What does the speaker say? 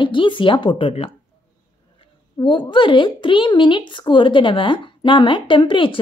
ஈஸியாக போட்டுடலாம். ஒவ்வொரு 3 மினிட்ஸ்க்கு ஒரு தடவை நாம் டெம்பரேச்சர்.